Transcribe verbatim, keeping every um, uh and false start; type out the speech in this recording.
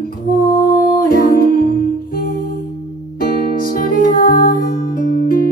고양이 소리야.